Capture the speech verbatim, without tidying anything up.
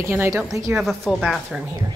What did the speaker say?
Again, I don't think you have a full bathroom here.